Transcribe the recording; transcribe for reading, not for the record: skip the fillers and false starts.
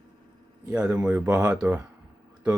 Я думаю, багато хто